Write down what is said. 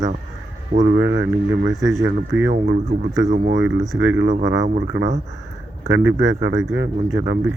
தான். ஒருவேளை நீங்கள் மெசேஜ் அனுப்பியும் உங்களுக்கு புத்தகமோ இல்லை சிலைகளோ வராமல் இருக்குன்னா கண்டிப்பாக கிடைக்கும். கொஞ்சம் நம்பிக்கை.